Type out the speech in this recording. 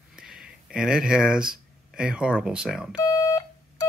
And it has a horrible sound.